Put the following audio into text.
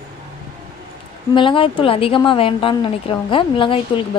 மிளகாய்த்தூள் அதிகமாக வேண்டாம்னு நினைக்கிறவங்க மிளகாய்த்தூளுக்கு.